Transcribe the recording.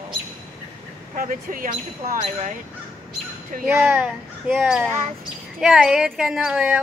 Probably too young to fly, right? Too young. Yeah. Yeah, it can.